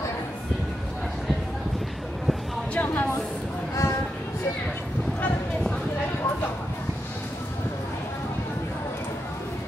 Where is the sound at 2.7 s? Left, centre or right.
Left.